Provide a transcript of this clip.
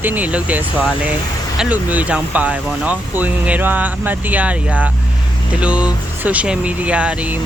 တင်းနေလုပ်တယ်ဆိုတာလဲအဲ့လိုမျိုးအကြောင်းပါတယ်ပေါ့နော်။ကိုငယ်ငယ်တော့အမှတ်တရတွေကဒီလို social media တွေ။